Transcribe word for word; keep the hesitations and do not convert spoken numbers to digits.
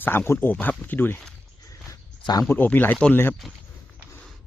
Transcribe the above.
สามคนโอบครับคิดดูดิ สามคนโอบมีหลายต้นเลยครับ